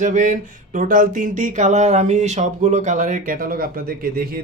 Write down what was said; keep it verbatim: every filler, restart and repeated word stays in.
যাবেন। টোটাল তিনটি কালার, আমি সবগুলো কালারের ক্যাটালগ আপনাদেরকে দেখিয়ে।